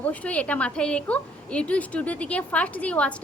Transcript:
অবশ্যই এটা মাথায় রেখো। ইউটিউব স্টুডিওতে গিয়ে ফার্স্ট যে ওয়াচ।